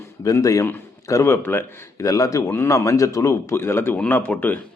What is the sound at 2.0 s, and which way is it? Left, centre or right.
Speech, left.